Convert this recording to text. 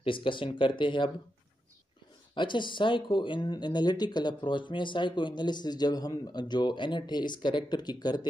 Discussion करते हैं अब। अच्छा, psycho analytical approach में साइको एनालिसिस जब हम जो एनेट है इस करेक्टर की करते।